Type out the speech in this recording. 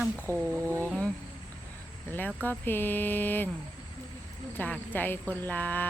ำโขง แล้วก็เพลง จากใจคนลา